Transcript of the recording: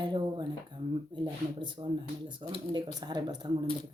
Hello, வணக்கம். எல்லாருமே எப்படி சுகம்? நான் நல்ல சுகம். இன்றைக்கு ஒரு சாரி ப்ளவுஸ் தான் கொண்டு வந்திருக்கேன்.